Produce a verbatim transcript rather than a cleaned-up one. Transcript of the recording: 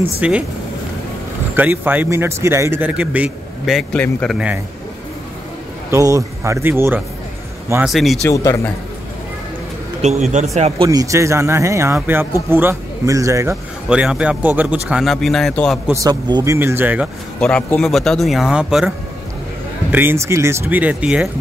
से करीब five minutes की राइड करके back back claim करने आए। तो आरती वो रहा, वहाँ से नीचे उतरना है। तो इधर से आपको नीचे जाना है, यहाँ पे आपको पूरा मिल जाएगा। और यहाँ पे आपको अगर कुछ खाना पीना है तो आपको सब वो भी मिल जाएगा। और आपको मैं बता दूँ, यहाँ पर ट्रेन्स की लिस्ट भी रहती है।